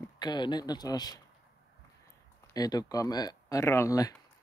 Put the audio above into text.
Käännetään taas etukameralle.